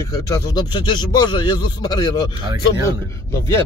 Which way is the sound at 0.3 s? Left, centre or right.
Centre.